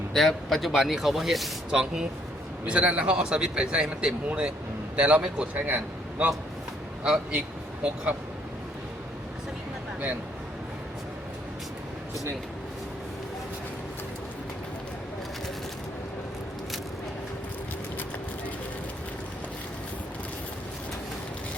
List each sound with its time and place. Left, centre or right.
0.1 s a man's voice: centre